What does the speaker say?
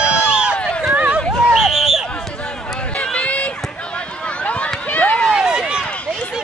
Girl.